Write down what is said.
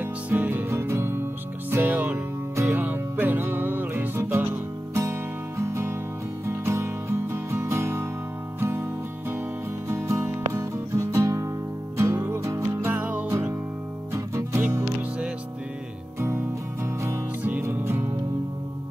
Koska se on ihan penaalista. Mä oon ikuisesti sinun.